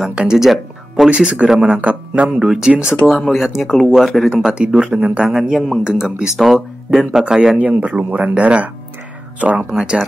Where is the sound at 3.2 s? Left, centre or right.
Centre.